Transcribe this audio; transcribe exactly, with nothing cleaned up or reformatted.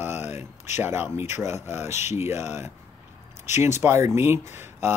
Uh, shout out Mitra. Uh, she uh, she inspired me. Uh,